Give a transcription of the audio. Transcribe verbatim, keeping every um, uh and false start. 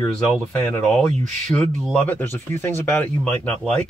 You're a Zelda fan at all, you should love it. There's a few things about it you might not like.